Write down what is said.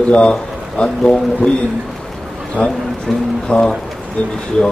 여자 안동 부인 장준하 님이시여.